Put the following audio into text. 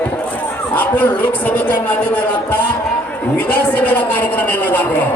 आपण लोकसभेच्या माध्यमाला लागता विधानसभेला कार्यक्रम यांना दाखवा.